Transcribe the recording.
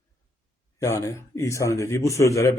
Yani İsa'nın dediği bu sözlere.